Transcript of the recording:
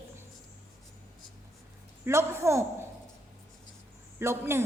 ลบ6ลบ